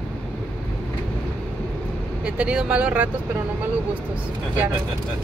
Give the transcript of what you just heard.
He tenido malos ratos, pero no malos gustos. Ya no.